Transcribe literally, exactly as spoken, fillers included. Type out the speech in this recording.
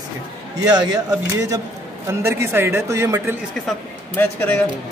ये आ गया। अब ये जब अंदर की साइड है तो ये मटेरियल इसके साथ मैच करेगा।